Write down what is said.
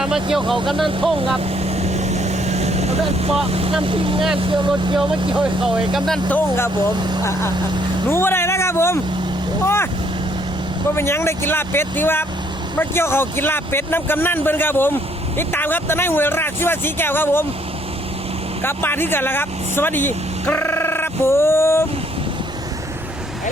มาเกี่ยวเขากำนันท่งครับ กำนันเปาะนำทีมงานเกี่ยวรถเกี่ยวมาเกี่ยวให้เขาให้กำนันท่งครับผม หนูว่าได้แล้วครับผมโอ้ย ว่าเป็นหยังได้กินลาบเป็ดที่ว่ามาเกี่ยวเขากินลาบเป็ดน้ำกำนันเพิ่นครับผมติดตามครับตอนนี้หวยราชศิวะสีแก้วครับผม กลับบ้านที่กันแล้วครับ สวัสดีครับผม